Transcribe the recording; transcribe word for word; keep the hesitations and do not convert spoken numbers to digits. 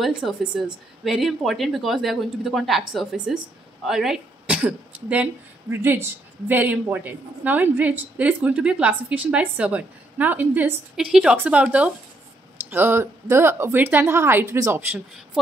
Surfaces, very important because they are going to be the contact surfaces. All right. Then ridge, very important. Now in ridge, there is going to be a classification by Seubert. Now in this, it he talks about the uh, the width and the height resorption. For